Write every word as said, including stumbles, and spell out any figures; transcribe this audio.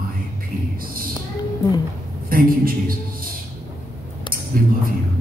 Peace. Mm. Thank you, Jesus. We love you.